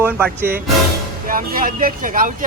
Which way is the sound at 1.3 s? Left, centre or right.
Right.